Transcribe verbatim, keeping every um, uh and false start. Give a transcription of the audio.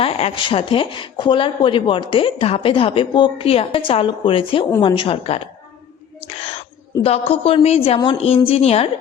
একসাথে খোলার পরিবর্তে ধাপে ধাপে প্রক্রিয়া চালু করেছে ওমান সরকার। দক্ষ কর্মী যেমন ইঞ্জিনিয়ার।